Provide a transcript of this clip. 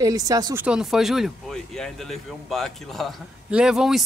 Ele se assustou, não foi, Júlio? Foi, e ainda levei um baque lá. Levou um.